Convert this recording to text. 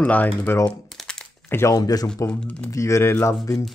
Online, però diciamo mi piace un po' vivere l'avventura.